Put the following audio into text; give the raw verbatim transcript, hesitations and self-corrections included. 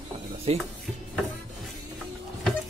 Ahora sí.